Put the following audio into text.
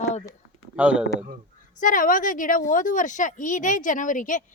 ಹೌದು. ಹೌದೌದು. ಸರ್, ಅವಾಗ ಗಿಡ ಹೋದ ವರ್ಷ ಇದೇ ಜನವರಿಗೆ.